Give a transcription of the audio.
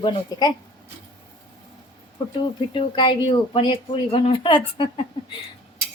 बनवते काय, फुटू फिटू काय बी हो, पण एक पोळी बनवणारच.